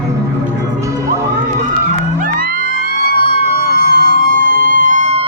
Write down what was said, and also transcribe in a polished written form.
(no speech)